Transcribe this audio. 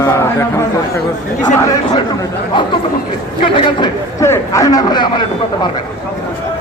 দেখানোর চেষ্টা করছি। আমার এই ভয়টুকু অন্তত কেটে গেছে যে আয়না ঘরে আমার ঢুকাতে পারবে না।